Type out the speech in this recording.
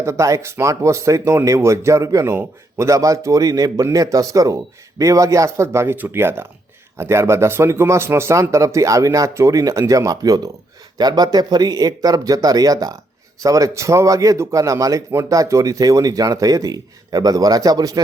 તથા એક smart watch સહિતનો 90,000 રૂપિયાનો મુદ્દામાલ ચોરીને બંને તસ્કરો 2 વાગ્યા આસપાસ ભાગી છૂટ્યા હતા. ત્યારબાદ અશ્વની કુમાર સ્મશાન તરફથી આવીને આ ચોરીને અંજામ આપ્યો હતો. ત્યારબાદ તે ફરી એક તરફ જતા રહ્યા હતા. સવારે 6 વાગ્યે દુકાનના માલિક પહોંચતા ચોરી થઈ હોવાની જાણ થઈ હતી. ત્યારબાદ વરાછા પોલીસને.